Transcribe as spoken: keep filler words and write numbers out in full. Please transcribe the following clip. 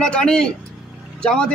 আমরা জানি যে আমাদের।